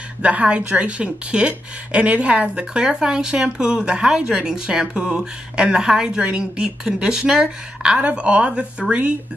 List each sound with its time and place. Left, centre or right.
0.2 s speech: right